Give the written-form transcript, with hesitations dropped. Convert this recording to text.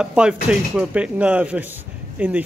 Both teams were a bit nervous in the